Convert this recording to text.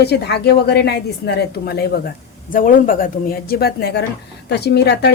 असे धागे वगैरे नाही दिसणार आहेत तुम्हाला. हे बघा, जवळून बघा तुम्ही, अजिबात नाही, कारण तशी मी रताळी.